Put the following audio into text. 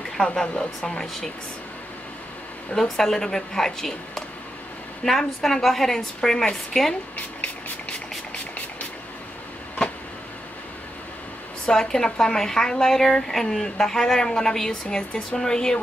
How that looks on my cheeks. It looks a little bit patchy. Now I'm just going to go ahead and spray my skin so I can apply my highlighter, and the highlighter I'm going to be using is this one right here.